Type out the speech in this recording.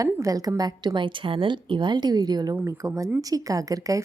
Welcome back to my channel. ఇవాల్టి వీడియోలో మీకు మంచి కాకరకాయ